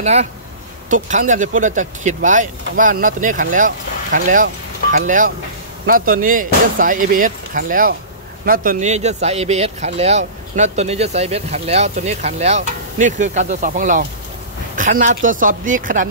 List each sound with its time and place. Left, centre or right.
0.0 s speech: right